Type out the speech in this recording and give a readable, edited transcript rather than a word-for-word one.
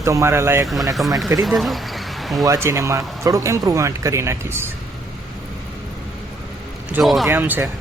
તો મારા લાયક મને કમેન્ટ કરી દેજો, હું વાંચીને એમાં થોડુંક ઇમ્પ્રુવમેન્ટ કરી નાખીશ. જો કેમ છે?